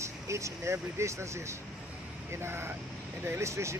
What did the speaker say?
Each and every distances in the illustration.